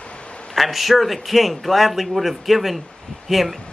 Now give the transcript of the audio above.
I'm sure the king gladly would have given him